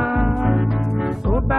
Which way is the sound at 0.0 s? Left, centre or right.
Centre.